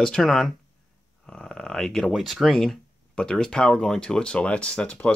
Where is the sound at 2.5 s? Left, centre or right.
Centre.